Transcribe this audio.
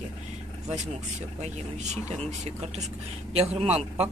Возьму все, поем. И там, и все, картошку. Я говорю, мам,